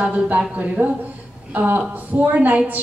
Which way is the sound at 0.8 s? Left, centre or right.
Right.